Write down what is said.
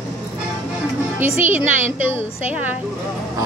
You see, he's not enthused. Say hi.